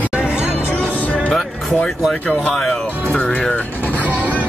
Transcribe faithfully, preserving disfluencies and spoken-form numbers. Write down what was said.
Not quite like Ohio through here.